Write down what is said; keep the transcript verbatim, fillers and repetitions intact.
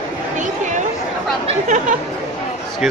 Thank you. No problem. Excuse